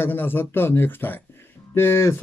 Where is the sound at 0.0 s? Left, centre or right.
Left.